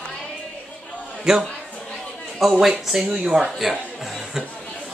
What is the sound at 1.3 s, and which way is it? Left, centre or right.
Speech, centre.